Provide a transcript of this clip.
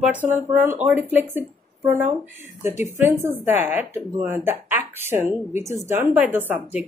Personal pronoun or reflexive pronoun? The difference is that the action which is done by the subject.